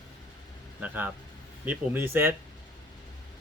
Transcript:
นะครับ มีปุ่ม reset.